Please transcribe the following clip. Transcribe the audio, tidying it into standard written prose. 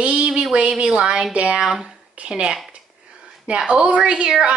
Wavy, wavy line down, connect. Now over here